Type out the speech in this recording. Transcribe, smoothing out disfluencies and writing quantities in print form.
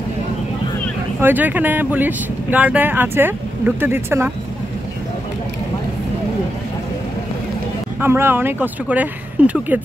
ওই যে এখানে পুলিশ গার্ড আছে, ঢুকতে দিচ্ছে না। আমরা অনেক কষ্ট করে ঢুকেছি।